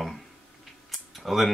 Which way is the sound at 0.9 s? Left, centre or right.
Centre.